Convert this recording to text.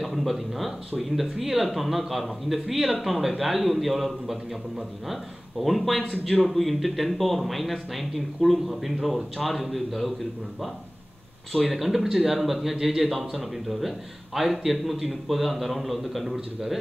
அப்படின்னு பார்த்தீங்கன்னா, ஸோ இந்த ஃப்ரீ எலக்ட்ரான் தான் காரணம். இந்த ஃப்ரீ எலக்ட்ரானோட வேல்யூ வந்து எவ்வளோ இருக்குன்னு பார்த்தீங்க அப்படின்னு பார்த்தீங்கன்னா 1.602 into 10 power minus 19 coulomb அப்படின்ற ஒரு சார்ஜ் வந்து இந்த அளவுக்கு இருக்கும் நண்பா. ஸோ இதை கண்டுபிடிச்சது யாருன்னு பார்த்தீங்கன்னா ஜே தாம்சன் அப்படின்றவர் 1830 அந்த ரவுண்டில் வந்து கண்டுபிடிச்சிருக்காரு.